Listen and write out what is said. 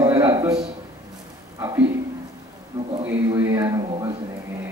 100 apik nukokke kowe anu apa jenenge.